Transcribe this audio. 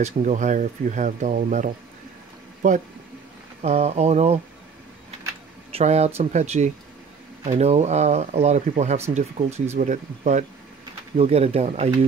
Can go higher if you have the all metal. But all in all, try out some PETG. I know a lot of people have some difficulties with it, but you'll get it down. I